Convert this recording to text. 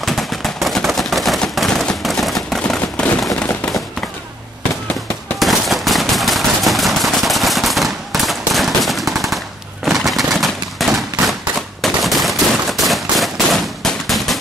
(no speech)